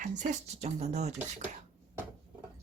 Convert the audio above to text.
한 3수저 정도 넣어주시고요.